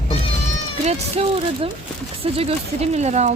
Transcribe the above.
Gratis'e uğradım. Kısaca göstereyim neler aldım.